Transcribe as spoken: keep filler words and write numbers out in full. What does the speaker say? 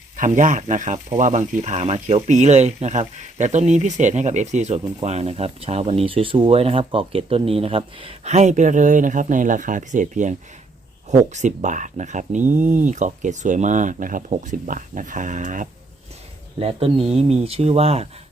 ทำยากนะครับ เพราะว่าบางทีผ่ามาเขียวปีเลยนะครับ แต่ต้นนี้พิเศษให้กับ FC สวนคุณกวางนะครับ เช้าวันนี้สวยๆนะครับกอกเกตต้นนี้นะครับ ให้ไปเลยนะครับในราคาพิเศษเพียง หกสิบ บาทนะครับ นี่กอกเกตสวยมากนะครับ หกสิบ บาทนะครับ และต้นนี้มีชื่อว่า